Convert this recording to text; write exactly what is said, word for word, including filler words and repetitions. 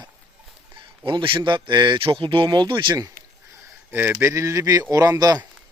Onun dışında e, çoklu doğum olduğu için e, belirli bir oranda.